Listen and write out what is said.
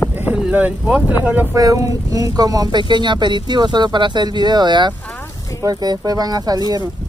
Lo del postre solo fue como un pequeño aperitivo solo para hacer el video, ¿verdad? Ah, sí. Porque después van a salir.